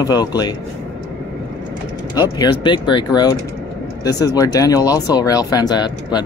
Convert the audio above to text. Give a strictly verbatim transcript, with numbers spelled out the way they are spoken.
Of Oakley. Oh, here's Big Break Road. This is where Daniel also a rail fan's at, but